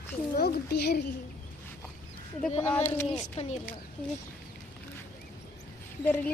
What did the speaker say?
எவ்வளோ குட்டியாக இருக்கு. இது நம்ம ரிலீஸ் பண்ணிடலாம். இதை.